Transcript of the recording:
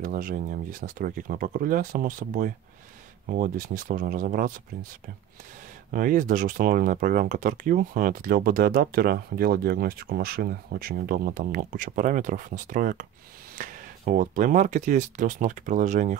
Приложением есть настройки кнопок руля, само собой. Вот здесь несложно разобраться, в принципе. Есть даже установленная программка TorQ. Это для OBD адаптера, делать диагностику машины. Очень удобно, там, ну, куча параметров, настроек. Вот, Play Market есть для установки приложений.